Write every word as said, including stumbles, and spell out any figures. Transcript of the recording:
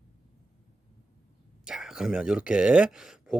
자, 그러면 이렇게.